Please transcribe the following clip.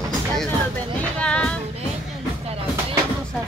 Dios los bendiga. Hondureños, nicaragüenses. Vamos a